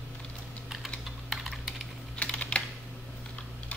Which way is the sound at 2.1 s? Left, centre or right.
Centre.